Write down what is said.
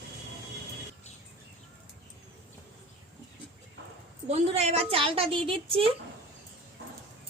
বন্ধুরা, এবার চালটা দিয়ে দিচ্ছি।